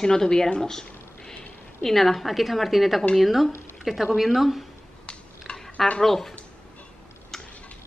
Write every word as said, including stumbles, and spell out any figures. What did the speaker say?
Si no tuviéramos. Y nada, aquí está Martineta comiendo, que está comiendo arroz.